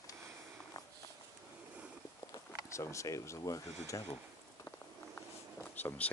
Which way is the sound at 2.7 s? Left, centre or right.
Left.